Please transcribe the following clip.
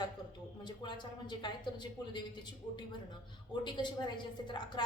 करतो. म्हणजे कुळाचार म्हणजे काय, तर जे कुलदेवतेची ओटी भरणं. ओटी कशी भरायची असते, तर 11.